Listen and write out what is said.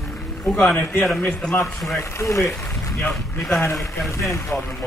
Kukaan ei tiedä, mistä Max Schreck tuli ja mitä hänelle kävi sen koommin.